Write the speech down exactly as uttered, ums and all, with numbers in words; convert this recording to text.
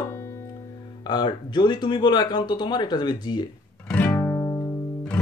আর যদি তুমি বলো একান্ত তোমার, এটা যাবে জি এ।